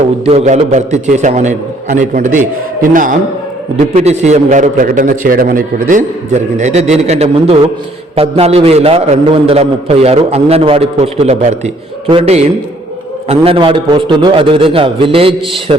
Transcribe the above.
ఉద్యోగాలు భర్తీ చేశామనేటువంటిది నిన్న డిప్యూటీ సీఎం గారు ప్రకటన చేయడం అనేటువంటిది జరిగింది. అయితే దీనికంటే ముందు 14,236 అంగన్వాడీ పోస్టుల భర్తీ. చూడండి, అంగన్వాడీ పోస్టులు, అదేవిధంగా విలేజ్